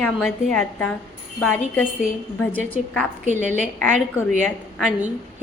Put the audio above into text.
यामध्ये आता बारीक असे भज्याचे काप केलेले ॲड करूयात आणि.